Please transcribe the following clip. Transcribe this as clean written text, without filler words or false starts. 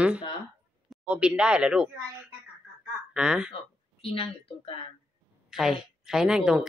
โอบินได้เหรอลูก ฮะ ที่นั่งอยู่ตรงกลาง ใคร ใครนั่งตรง